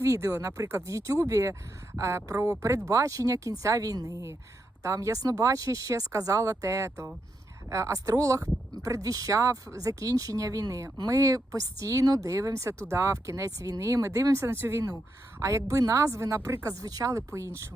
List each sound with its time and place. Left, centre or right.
0.0 s speech: right